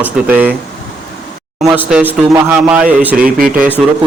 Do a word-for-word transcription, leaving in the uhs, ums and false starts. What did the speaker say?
नमोस्तुते. नमस्तेस्तु महामाये श्रीपीठे. सुरपू.